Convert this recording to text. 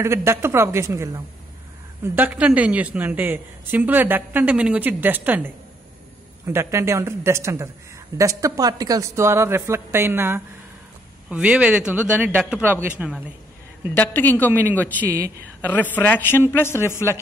Duct ప్రాపగేషన్కి వెళ్దాం. Duct అంటే ఏం చేస్తుందంటే సింపుల్గా డక్ట్ అంటే మీనింగ్ వచ్చి డస్ట్ అండి. డక్ట్ అంటే ఏమంటారు? డస్ట్ అంటారు. డస్ట్ పార్టికల్స్ ద్వారా రిఫ్లెక్ట్ అయిన వేవ్ ఏదైతే ఉందో దాన్ని డక్ట్ ప్రాపగేషన్ అనాలి. డక్ట్కి ఇంకో మీనింగ్ వచ్చి రిఫ్రాక్షన్ ప్లస్.